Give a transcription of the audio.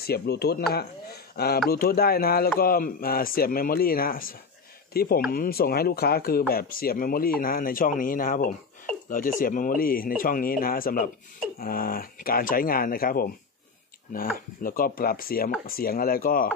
เสียบบลูทูธนะฮะ บลูทูธได้นะฮะแล้วก็เสียบ memory นะฮะ ที่ผมส่งให้ลูกค้าคือแบบเสียบ memory นะฮะในช่องนี้นะครับผม เราจะเสียบ memory ในช่องนี้นะฮะสำหรับ การใช้งานนะครับผม นะแล้วก็ปรับเสียงอะไรก็